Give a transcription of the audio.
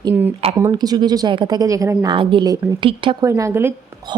এমন কিছু কিছু জায়গা থাকে যেখানে না গেলে, মানে ঠিকঠাক হয়ে না গেলে।